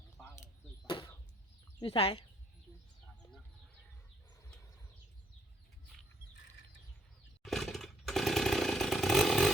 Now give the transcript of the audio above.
อยู่ไส